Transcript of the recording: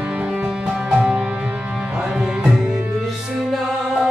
Hare Krishna.